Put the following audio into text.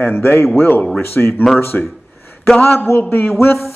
and they will receive mercy. God will be with